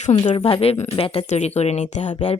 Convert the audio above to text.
সুন্দরভাবে ব্যাটার তৈরি করে নিতে হবে। আর